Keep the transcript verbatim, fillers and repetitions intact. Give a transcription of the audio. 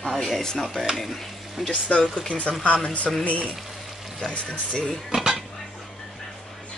Oh yeah, it's not burning. I'm just slow cooking some ham and some meat. You guys can see.